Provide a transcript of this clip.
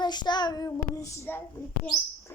Arkadaşlar, bugün sizlerle birlikte.